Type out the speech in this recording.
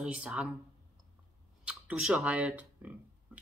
Soll ich sagen? Dusche halt.